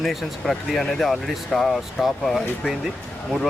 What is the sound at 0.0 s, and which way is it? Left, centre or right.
Speech, centre.